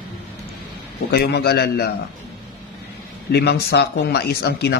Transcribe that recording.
Huwag kayong mag-alala. 5 sakong mais ang